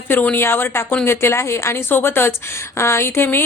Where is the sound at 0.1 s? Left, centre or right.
Left.